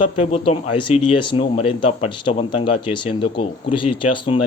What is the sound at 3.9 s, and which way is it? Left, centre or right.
Speech, left.